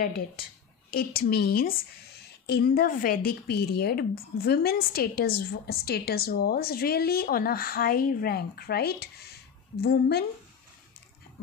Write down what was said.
Read it. It means in the Vedic period, women's status was really on a high rank, right? Women.